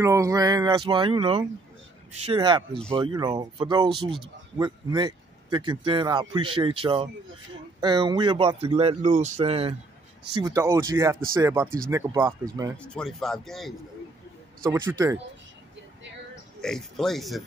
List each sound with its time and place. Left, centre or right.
0.0 s speech: centre
10.4 s speech: centre
12.7 s speech: centre
14.6 s speech: centre
16.6 s speech: centre